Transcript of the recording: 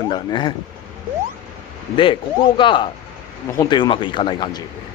んだよね。で、ここがもう本当にうまくいかない感じ。